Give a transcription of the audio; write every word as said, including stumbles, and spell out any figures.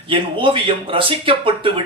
என் ஓவியம் ரசிக்கப்பட்டு.